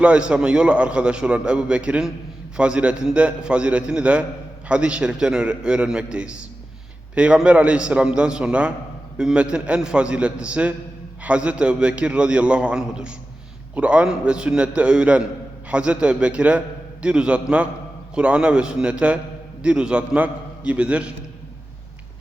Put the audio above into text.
Aleyhisselam'ın yol arkadaşı olan Ebu Bekir'in faziletini de hadis-i şeriften öğrenmekteyiz. Peygamber Aleyhisselam'dan sonra ümmetin en faziletlisi Hazreti Ebu Bekir radıyallahu anhudur. Kur'an ve sünnette övülen Hazreti Ebu Bekir'e dil uzatmak, Kur'an'a ve sünnete dil uzatmak gibidir.